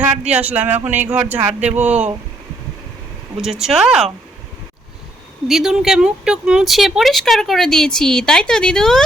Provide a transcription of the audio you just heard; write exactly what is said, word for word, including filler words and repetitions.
ঝাড় দিয়ে আসলাম, এখন এই ঘর ঝাড় দেবো, বুঝেছ? দিদুনকে মুখ টুক মুছিয়ে পরিষ্কার করে দিয়েছি, তাই তো দিদু?